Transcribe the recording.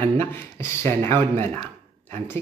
عندنا الشانعه والمانعه، فهمتي؟